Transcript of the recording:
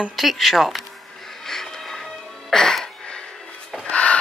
Antique shop.